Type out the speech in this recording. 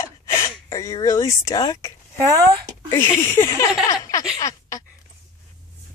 Are you really stuck? Yeah?